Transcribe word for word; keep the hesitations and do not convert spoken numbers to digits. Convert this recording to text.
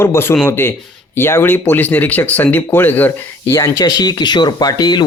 बसून होते. यावेळी पोलीस निरीक्षक संदीप कोळेकर यांच्याशी किशोर पाटील.